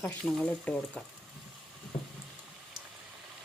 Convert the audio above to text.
കഷ്ണങ്ങൾ ഇട്ട് കൊടുക്കാം.